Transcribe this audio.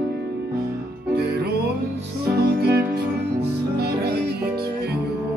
때론 서글픈 사랑이 되어.